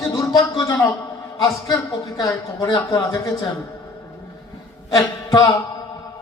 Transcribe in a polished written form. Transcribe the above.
দুর্ভাগ্যজনক, আজকের পত্রিকায় খবরে আপনারা দেখেছেন একটা।